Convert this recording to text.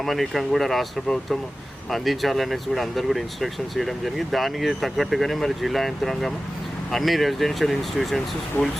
ప్రామాణికం కూడా రాష్ట్ర ప్రభుత్వం అందించాలనేసి కూడా అందరూ కూడా ఇన్స్ట్రక్షన్స్ ఇవ్వడం జరిగింది. దానికి తగ్గట్టుగానే మరి జిల్లా యంత్రాంగం అన్ని residential institutions, schools.